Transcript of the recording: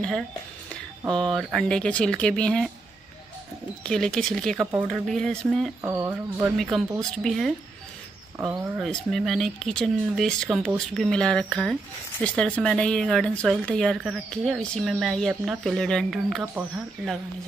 है और अंडे के छिलके भी हैं, केले के छिलके का पाउडर भी है इसमें, और वर्मी कंपोस्ट भी है, और इसमें मैंने kitchen waste compost भी मिला रखा है। इस तरह से मैंने ये गार्डन सॉइल तैयार कर रखी है। इसी में मैं ये अपना फिलोडेंड्रन का पौधा लगाने।